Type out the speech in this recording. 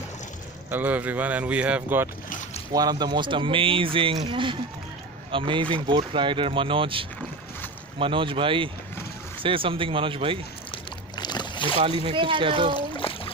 Hello everyone, and we have got one of the most amazing, amazing boat rider, Manoj. Manoj bhai, say something, Manoj bhai. Nepali में कुछ कह दो।